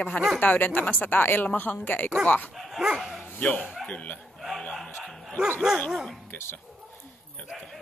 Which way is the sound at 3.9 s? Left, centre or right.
Left.